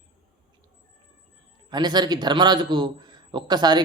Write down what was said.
అనేసరికి ధర్మరాజుకు ఒక్కసారి.